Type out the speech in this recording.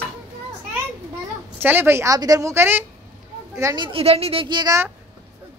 चले भाई, आप इधर मुंह करें, इधर नहीं देखिएगा।